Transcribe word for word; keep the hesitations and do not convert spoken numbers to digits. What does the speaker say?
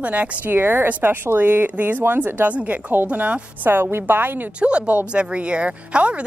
The next year, especially these ones, it doesn't get cold enough. So we buy new tulip bulbs every year. However,